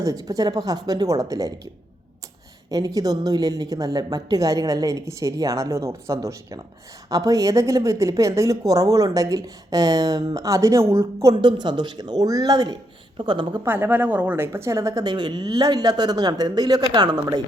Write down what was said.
ഇപ്പോൾ ചിലപ്പോൾ ഹസ്ബൻഡ് കൊള്ളത്തില്ലായിരിക്കും, എനിക്കിതൊന്നുമില്ലെങ്കിൽ എനിക്ക് നല്ല മറ്റു കാര്യങ്ങളെല്ലാം എനിക്ക് ശരിയാണല്ലോ എന്ന് ഓർത്ത് സന്തോഷിക്കണം. അപ്പോൾ ഏതെങ്കിലും വിധത്തിൽ ഇപ്പോൾ എന്തെങ്കിലും കുറവുകളുണ്ടെങ്കിൽ അതിനെ ഉൾക്കൊണ്ടും സന്തോഷിക്കുന്നു. ഉള്ളതിന് ഇപ്പോൾ നമുക്ക് പല പല കുറവുകളുണ്ട്. ഇപ്പോൾ ചിലതൊക്കെ ദൈവം എല്ലാം ഇല്ലാത്തവരൊന്നും കാണത്തില്ല, എന്തെങ്കിലുമൊക്കെ കാണും നമ്മുടെ.